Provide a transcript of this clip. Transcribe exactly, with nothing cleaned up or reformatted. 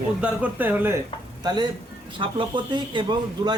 উদ্ধার করতে হলে তাহলে শাপলা প্রতীক এবং জুলাই।